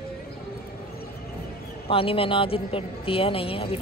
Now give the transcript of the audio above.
पानी मैंने आज इन पर दिया नहीं है अभी।